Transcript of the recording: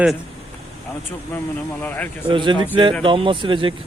Evet. Yani çok memnunum. Allah herkese de tavsiye ederim. Özellikle damla silecek.